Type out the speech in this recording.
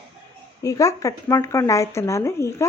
ಈಗ ಕಟ್ ಮಾಡ್ಕೊಂಡು ಆಯಿತು ನಾನು. ಈಗ.